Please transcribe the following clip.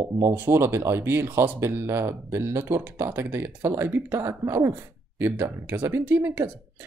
موصولة بال IP الخاص بال network بتاعتك ديت، فال IP بتاعك معروف، بيبدا من كذا بينتهي من كذا.